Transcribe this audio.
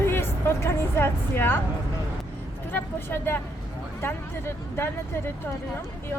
To jest organizacja, która posiada dane terytorium i